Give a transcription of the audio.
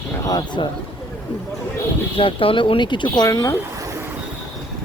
আচ্ছা, যাক, তাহলে উনি কিছু করেন না?